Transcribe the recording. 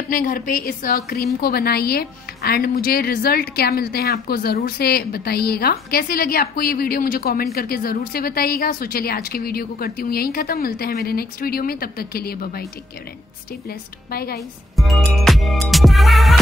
अपने घर पे इस क्रीम को बनाइए एंड मुझे रिजल्ट क्या मिलते हैं आपको ज़रूर से बताइएगा। कैसे लगी आपको ये वीडियो मुझे कमेंट करके ज़रूर से बताइएगा। सो चलिए आज के वीडियो को करती हूँ यहीं ख़त्म, मिलते हैं मेरे नेक्स्ट वीडियो में, तब तक के लिए bye bye, take care and stay blessed, bye guys.